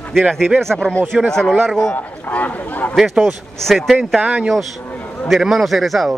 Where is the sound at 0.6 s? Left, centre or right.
Centre.